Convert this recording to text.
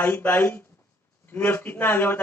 I by QF कितना आ गया?